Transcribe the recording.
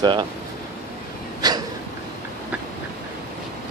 That.